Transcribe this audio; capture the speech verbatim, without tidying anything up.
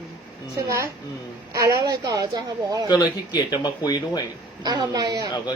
ใช่ไหม อืม อ่ะแล้วอะไรต่ออาจารย์เขาบอกว่าอะไร ก็เลยขี้เกียจจะมาคุยด้วย อ่ะทำไมอ่ะ เอาก็